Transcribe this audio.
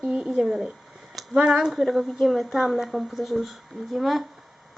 I idziemy dalej. Varan, którego widzimy tam na komputerze, już widzimy.